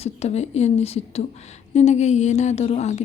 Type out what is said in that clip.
ಎನ್ನಿಸಿತ್ತು. ನಿನಗೆ ಏನಾದರೂ.